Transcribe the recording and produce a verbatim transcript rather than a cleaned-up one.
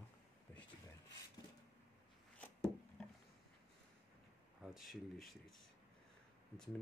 باش تبان. هادشي اللي شريت. نتمنى.